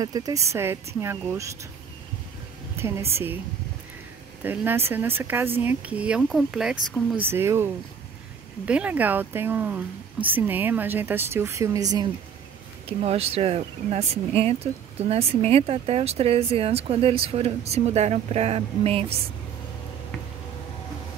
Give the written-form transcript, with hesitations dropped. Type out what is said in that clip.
77, em agosto, Tennessee. Então ele nasceu nessa casinha aqui. É um complexo com museu bem legal. Tem um cinema, a gente assistiu o filmezinho que mostra o nascimento, do nascimento até os 13 anos, quando eles se mudaram para Memphis.